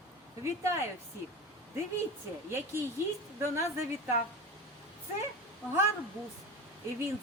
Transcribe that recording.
Вітаю всіх! Дивіться, який гість до нас завітав. Це гарбуз. І він